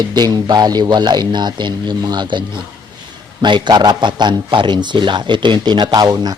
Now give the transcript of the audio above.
Pwedeng baliwalain natin yung mga ganyan. May karapatan pa rin sila. Ito yung tinatawag na